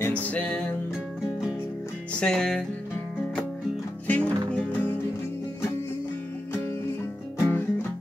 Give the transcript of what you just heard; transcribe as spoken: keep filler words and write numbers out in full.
In Sin City.